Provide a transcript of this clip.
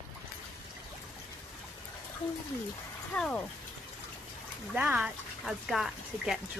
Holy hell. That has got to get